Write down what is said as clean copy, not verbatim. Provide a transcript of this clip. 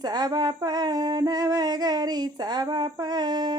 बाप नवगरीचा बाप.